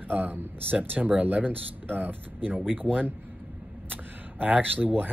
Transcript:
September 11th, week one, I actually will